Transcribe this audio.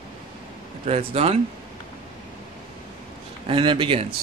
After that's done, and it begins.